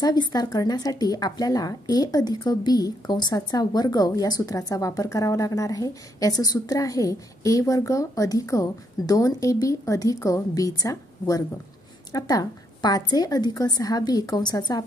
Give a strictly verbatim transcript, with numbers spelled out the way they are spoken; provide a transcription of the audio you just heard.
विस्तार करण्यासाठी आपल्याला ए अधिक बी कंसाचा वर्ग या सूत्राचा वापर करावा लागणार आहे. याचं सूत्र आहे ए वर्ग अधिक दोन ए बी अधिक बीचा वर्ग. आता पाच ए अधिक सहा बी कंसाचा.